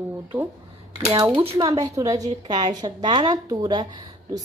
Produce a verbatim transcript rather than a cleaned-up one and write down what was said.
Minha última abertura de caixa da Natura do